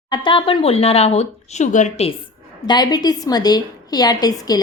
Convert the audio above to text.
आता आपण बोलणार आहोत शुगर टेस्ट. डायबिटीसमध्ये या टेस्ट केल्या.